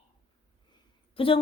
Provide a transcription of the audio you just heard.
부정.